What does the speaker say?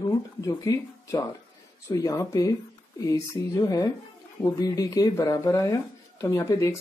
Root जो कि 4। सो यहाँ पे AC जो है वो BD के बराबर आया। तो हम यहाँ पे देख